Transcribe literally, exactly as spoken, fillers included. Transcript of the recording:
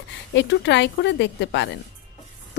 একটু ট্রাই করে দেখতে পারেন।